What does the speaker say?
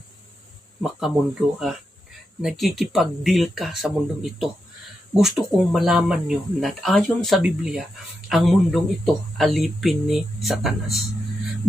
Makamundo ka. Nagkikipag-deal ka sa mundong ito. Gusto kong malaman nyo na ayon sa Biblia, ang mundong ito alipin ni Satanas.